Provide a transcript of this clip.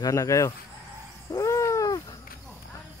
Na kayo. Ah.